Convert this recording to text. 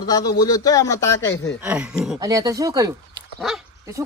તો બોલ્યો તોય હમણાં તાકે છે. અને તે શું કર્યું? તે શું?